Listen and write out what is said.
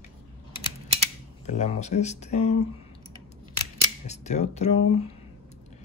Pelamos este, este otro.